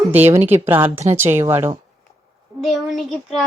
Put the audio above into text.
దేవునికి ప్రార్థన చేయువాడు. దేవునికి.